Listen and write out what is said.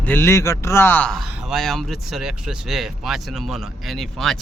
Delhi Katra via Amritsar express way 5 નંબરનો, એની 5.